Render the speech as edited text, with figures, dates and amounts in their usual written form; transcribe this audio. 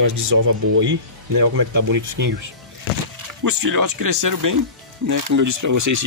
Umas desova boas aí, né? Olha como é que tá bonito os Kingos. Os filhotes cresceram bem, né? Como eu disse pra vocês.